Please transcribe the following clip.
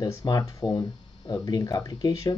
The smartphone Blynk application.